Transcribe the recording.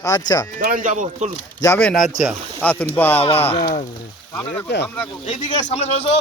আচ্ছা। দাঁড়ান, যাবো, চলুন। যাবেন? আচ্ছা, আসুন। বাবা। এইদিকে সামনে চলে।